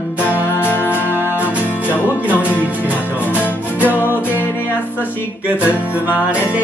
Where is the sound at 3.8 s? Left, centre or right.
Left.